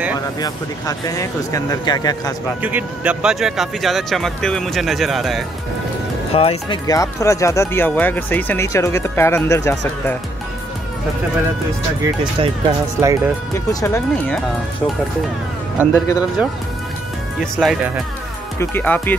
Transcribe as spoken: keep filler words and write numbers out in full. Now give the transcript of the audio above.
और अभी आपको दिखाते हैं कि उसके अंदर क्या क्या खास बात, क्योंकि डब्बा जो है काफ़ी ज़्यादा चमकते हुए मुझे नज़र आ रहा है। हाँ, इसमें गैप थोड़ा ज़्यादा दिया हुआ है, अगर सही से नहीं चढ़ोगे तो पैर अंदर जा सकता है। सबसे पहले तो इसका गेट इस टाइप का है, स्लाइडर। ये कुछ अलग नहीं है। हाँ, शो करते जाना। अंदर की तरफ जाओ, ये स्लाइडर है, क्योंकि आप ये।